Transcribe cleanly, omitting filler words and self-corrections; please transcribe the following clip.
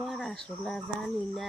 পড়াশোনা জানি না।